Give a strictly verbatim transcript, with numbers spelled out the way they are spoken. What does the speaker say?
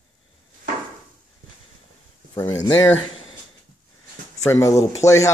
Frame it in there. Frame my little playhouse.